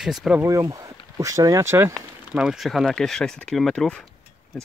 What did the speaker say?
Się sprawują uszczelniacze. Mam już przejechane jakieś 600 km, więc